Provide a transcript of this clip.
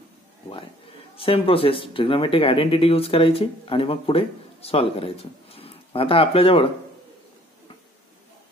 Y. Same process, trigonometric identity use करायची आणि मग पुढे सॉल्व्ह करायचं. आता आपल्याजवळ.